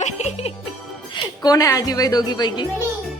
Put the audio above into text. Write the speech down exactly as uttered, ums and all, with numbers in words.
कोण आहे आजीबाई दोघीपैकी?